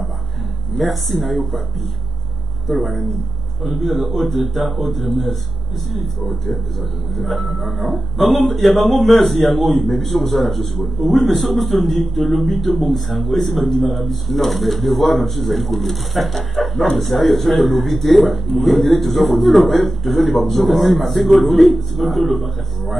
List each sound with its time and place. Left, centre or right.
0.7 s a man's voice: centre
2.7 s speech: centre
3.6 s a man's voice: centre